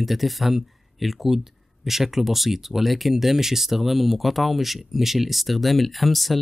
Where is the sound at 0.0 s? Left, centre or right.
Centre.